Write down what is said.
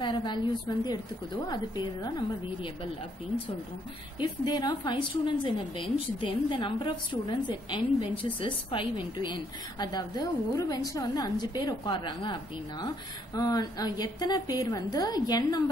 வேற வேல்யூஸ் வந்து எடுத்துக்குதோ அது பேர் தான் நம்ம வேரியபிள் அப்படின்னு சொல்றோம். If there are 5 students in a bench, then the number of students in n benches is 5 into n. அதாவது ஒரு பெஞ்ச்ல வந்து 5 பேர் உட்கார்றாங்க அப்படின்னா எத்தனை பேர் வந்து n number.